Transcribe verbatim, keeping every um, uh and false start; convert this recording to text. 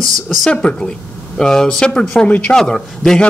Separately, uh, separate from each other. They have.